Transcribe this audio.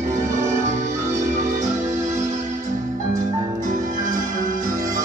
(no speech)